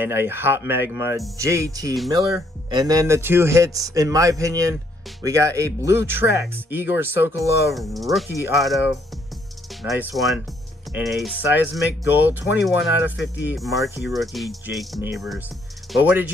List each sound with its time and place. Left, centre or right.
0.0 s speech: centre
13.1 s speech: left
13.5 s speech: centre